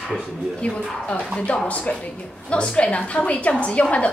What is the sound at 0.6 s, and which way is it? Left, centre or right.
A woman's voice, left.